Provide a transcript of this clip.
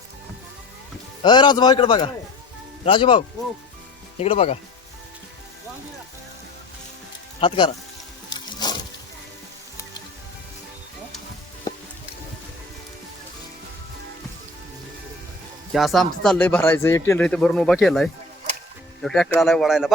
अ राजूभाऊ, इकडे बघा. राजूभाऊ, इकडे बघा, हात करा. की असं आमचं चाललंय भरायचं. एक टेलर इथे भरून उभा केलाय, तो ट्रॅक्टर आलाय वळायला.